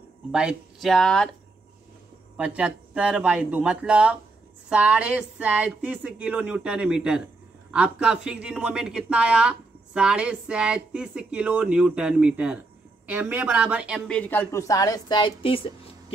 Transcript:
By 4, 75 by 2, मतलब 37.5 kilo Newton metre. आपका fixed end moment कितना आया? 37.5 kilo Newton metre. MA बराबर MB equal to 37.5।